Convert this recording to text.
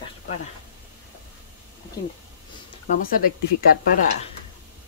Aquí vamos a rectificar para.